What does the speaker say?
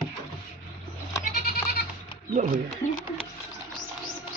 लो भैया।